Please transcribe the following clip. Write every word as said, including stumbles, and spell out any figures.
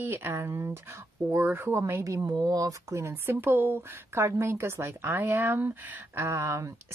and or who are maybe more of clean and simple card makers like I am. Um,